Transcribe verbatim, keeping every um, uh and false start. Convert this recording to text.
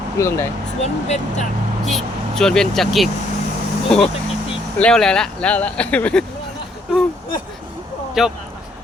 อยู่ตรงไหน สวนเบญจกิ ชวนเวียนจักริก สวนเบญจกิติ แล้วแล้วละแล้วละ จบ.